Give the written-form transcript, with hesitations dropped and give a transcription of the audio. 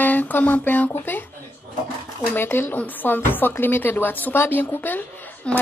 Kòman pen an koupe? Ou mete l, fòk li mete dwat. Si w pa byen koupe l,